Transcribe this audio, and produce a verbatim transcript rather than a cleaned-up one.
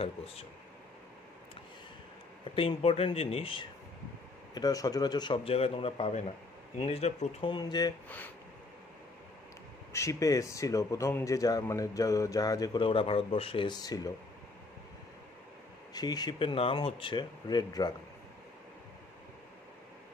Question. একটা important জিনিস, এটা সচরাচর সব জায়গায় তোমরা পাবে না। ইংরেজরা প্রথম যে শিপে এসছিল, প্রথম যে যা মানে জাহাজে করে ওরা ভারতবর্ষে এসছিল, সেই শিপের নাম হচ্ছে রেড ড্রাগন।